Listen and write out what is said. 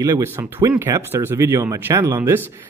With some twin caps. There's a video on my channel on this.